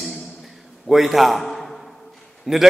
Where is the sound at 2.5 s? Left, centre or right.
Centre.